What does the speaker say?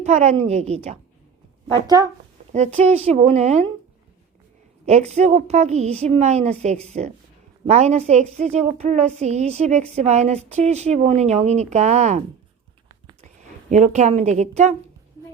하라는 얘기죠. 맞죠? 그래서 75는 x 곱하기 20 마이너스 x 마이너스 x제곱 플러스 20x 마이너스 75는 0이니까 이렇게 하면 되겠죠?